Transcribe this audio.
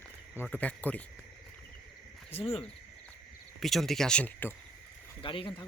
আমরা একটু ব্যাক করি। পিছনে যাবেন? পিছন দিকে আসেন একটু। গাড়ি এখানে।